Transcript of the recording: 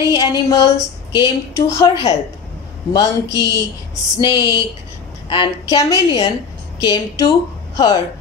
Many animals came to her help. Monkey, snake and chameleon came to her.